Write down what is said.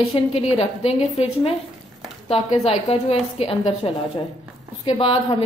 के लिए रख देंगे फ्रिज में ताकि जायका जो है इसके अंदर चला जाए। उसके बाद हम।